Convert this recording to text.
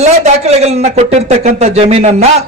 ಎಲ್ಲಾ ದಾಖಲೆಗಳನ್ನ ಕೊಟ್ಟಿರ್ತಕ್ಕಂಥ ಜಮೀನನ್ನ.